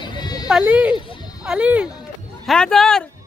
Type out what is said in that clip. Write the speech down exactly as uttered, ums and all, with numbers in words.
Ali Ali Haider.